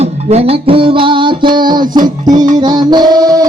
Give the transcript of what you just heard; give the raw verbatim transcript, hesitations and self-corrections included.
எனக்கு வாச்ச சித்திரமே.